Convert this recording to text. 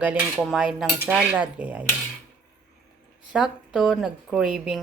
Galing kumain ng salad, kaya yan. Sakto, nag-craving.